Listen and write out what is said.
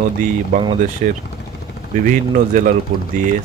নদী বাংলাদেশের বিভিন্ন জেলার উপর দিয়ে।